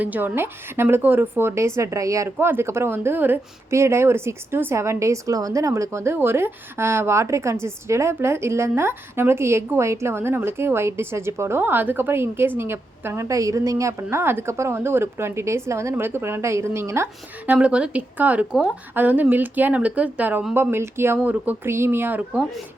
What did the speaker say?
முடிஞ்ச உடனே நம்மளுக்கு ஒரு 4 டேஸில் ட்ரையாக இருக்கும். அதுக்கப்புறம் வந்து ஒரு பீரியட் ஆகி ஒரு 6 to 7 டேஸ்க்குள்ளே வந்து நம்மளுக்கு வந்து ஒரு வாட்டர் கன்சிஸ்டன்சியில் ப்ளஸ் இல்லைன்னா நம்மளுக்கு எக் ஒயிட்டில் வந்து நம்மளுக்கு ஒயிட் டிஸ்சார்ஜ் போடும். அதுக்கப்புறம் இன்கேஸ் நீங்கள் ப்ரெக்னெண்ட்டாக இருந்தீங்க அப்படின்னா, அதுக்கப்புறம் வந்து ஒரு 20 டேஸில் வந்து நம்மளுக்கு ப்ரெக்னெண்ட்டாக இருந்தீங்கன்னா நம்மளுக்கு வந்து திக்காக இருக்கும். அது வந்து மில்கியாக நம்மளுக்கு ரொம்ப மில்கியாகவும் இருக்கும், க்ரீமியாக இருக்கும்.